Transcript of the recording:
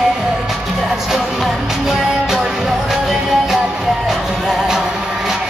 Transformando el dolor de la tierra.